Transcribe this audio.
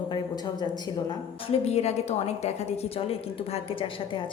অন্ধকারে বোঝাও যাচ্ছিল না। আসলে বিয়ের আগে তো অনেক দেখা দেখি চলে, কিন্তু ভাগ্যে যার সাথে আছে।